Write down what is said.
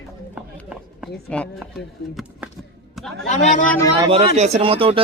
আবারও ক্যাচের মতো।